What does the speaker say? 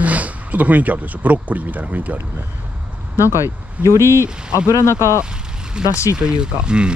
ちょっと雰囲気あるでしょ。ブロッコリーみたいな雰囲気あるよね。なんかよりアブラナ科らしいというか。